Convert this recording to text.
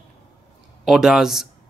Others.